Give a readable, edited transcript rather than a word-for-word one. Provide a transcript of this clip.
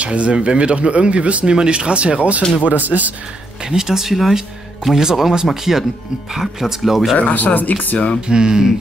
Scheiße, wenn wir doch nur irgendwie wüssten, wie man die Straße herausfindet, wo das ist. Kenne ich das vielleicht? Guck mal, hier ist auch irgendwas markiert. Ein Parkplatz, glaube ich. Ach, da ist ein X, ja.